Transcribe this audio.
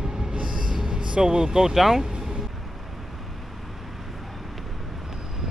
So we'll go down.